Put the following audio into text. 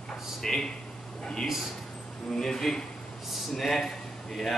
Steak, yeast, Nivik, snack, yeah.